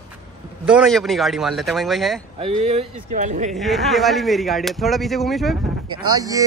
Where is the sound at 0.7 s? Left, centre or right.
Centre.